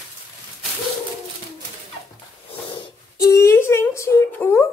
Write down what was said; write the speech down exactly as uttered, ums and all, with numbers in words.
E, gente, o